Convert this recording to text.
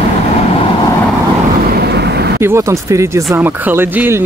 И вот он впереди замок-холодильник.